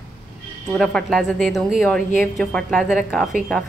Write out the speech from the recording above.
पूरा फर्टिलाइज़र दे दूँगी। और ये जो फर्टिलाइज़र है काफ़ी